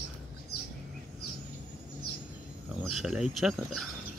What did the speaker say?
Vamos a echarle ahí, chácata.